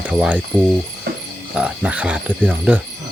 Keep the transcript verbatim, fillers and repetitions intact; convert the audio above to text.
ถวายปู อ่านาคราชเด้อพี่น้องเด้อ